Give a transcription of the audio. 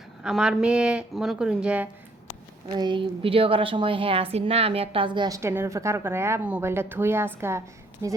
আমার মেয়ে মনে করুন যে এই ভিডিও করার সময় হ্যাঁ আসিন না, আমি একটা আজকে স্ট্যান্ডের উপরে কারো করাইয়া মোবাইলটা থইয়া আজকা নিজে।